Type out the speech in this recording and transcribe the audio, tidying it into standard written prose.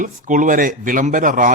School വരെ വിളംബര.